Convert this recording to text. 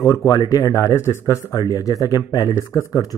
और quality and are as discuss earlier, जैसा कि हम पहले डिस्कस कर चुके।